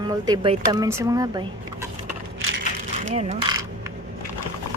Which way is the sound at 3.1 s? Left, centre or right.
Right.